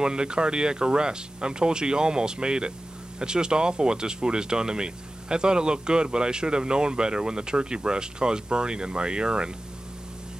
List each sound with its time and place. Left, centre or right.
0.0 s speech: right